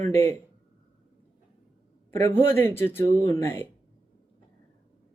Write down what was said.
నుండే ప్రబోధించుచూ ఉన్నాయి.